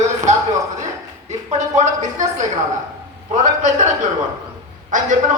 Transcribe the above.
వేలు శాలరీ వస్తుంది. ఇప్పటికి కూడా బిజినెస్ లేక రాలా, ప్రొడక్ట్ అయితే రెగ్యులర్ వాడుతున్నాడు. ఆయన చెప్పిన.